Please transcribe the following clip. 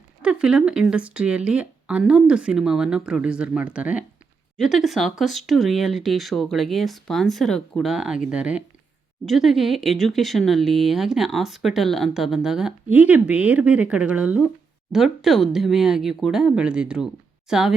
ಮತ್ತು ಫಿಲಮ್ ಇಂಡಸ್ಟ್ರಿಯಲ್ಲಿ 11 ಸಿನಿಮಾವನ್ನು ಪ್ರೊಡ್ಯೂಸರ್ ಮಾಡ್ತಾರೆ. ಜೊತೆಗೆ ಸಾಕಷ್ಟು ರಿಯಾಲಿಟಿ ಶೋಗಳಿಗೆ ಸ್ಪಾನ್ಸರ್ ಕೂಡ ಆಗಿದ್ದಾರೆ. ಜೊತೆಗೆ ಎಜುಕೇಷನಲ್ಲಿ ಹಾಗೆಯೇ ಹಾಸ್ಪಿಟಲ್ ಅಂತ ಬಂದಾಗ ಹೀಗೆ ಬೇರೆ ಬೇರೆ ಕಡೆಗಳಲ್ಲೂ ದೊಡ್ಡ ಉದ್ಯಮಿಯಾಗಿ ಕೂಡ ಬೆಳೆದಿದ್ರು.